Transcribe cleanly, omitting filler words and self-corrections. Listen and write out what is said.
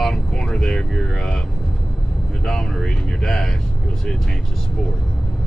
Bottom corner there of your odometer reading, your dash, you'll see it change to sport.